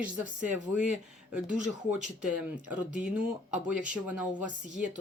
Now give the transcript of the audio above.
За все, ви дуже хочете родину, або якщо вона у вас є, то